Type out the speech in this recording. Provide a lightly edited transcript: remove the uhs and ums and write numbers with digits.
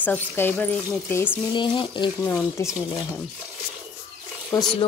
Subscriber एक में 23 मिले हैं, एक में 29 मिले हैं। कुछ लोग।